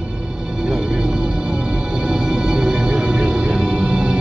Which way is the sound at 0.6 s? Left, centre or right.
Centre.